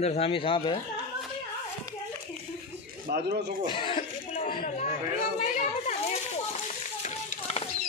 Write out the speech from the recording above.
अंदर सामी सांप है। બાજુનો છોકરો.